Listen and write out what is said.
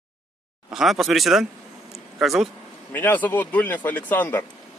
Ага, посмотри сюда. Как зовут? Меня зовут Дульнев Александр.